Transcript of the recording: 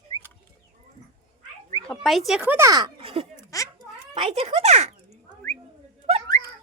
পাইছে ক্ষুদা, পাইছে ক্ষুদা।